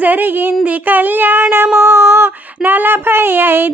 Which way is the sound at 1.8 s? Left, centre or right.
Right.